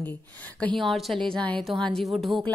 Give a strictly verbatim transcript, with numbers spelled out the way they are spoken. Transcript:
कहीं और चले जाएं तो हाँ जी वो ढोकला।